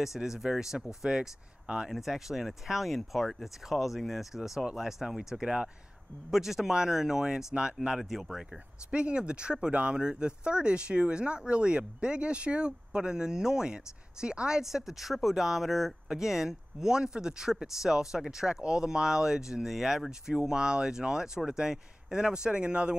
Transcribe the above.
It is a very simple fix, and it's actually an Italian part that's causing this because I saw it last time we took it out, but just a minor annoyance, not a deal breaker. Speaking of the Tripodometer, the third issue is not really a big issue, but an annoyance. See, I had set the Tripodometer, again, one for the trip itself, so I could track all the mileage and the average fuel mileage and all that sort of thing. And then I was setting another